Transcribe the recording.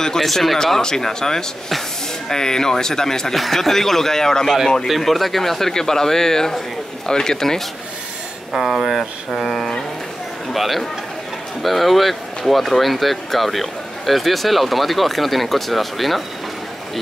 De coches son unas golosinas, ¿sabes? No, ese también está aquí. Yo te digo lo que hay ahora mismo libre. ¿Te importa que me acerque para ver a ver qué tenéis? A ver. Vale. BMW 420 Cabrio. Es diésel, automático, es que no tienen coches de gasolina.